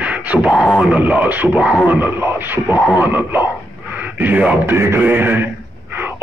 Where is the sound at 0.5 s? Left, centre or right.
Centre.